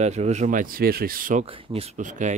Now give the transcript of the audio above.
Даже выжимать свежий сок, не спуская.